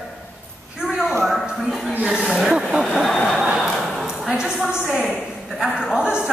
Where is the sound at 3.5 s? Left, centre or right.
Centre.